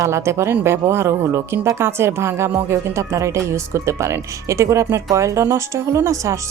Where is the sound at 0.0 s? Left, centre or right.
Right.